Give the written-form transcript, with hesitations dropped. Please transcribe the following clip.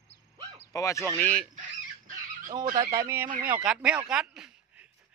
เพราะว่าช่วงนี้ โอ้ ตาย ตาย แม่มึง แมวกัด แมวกัด